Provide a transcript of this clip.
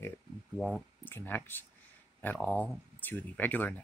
It won't connect at all to the regular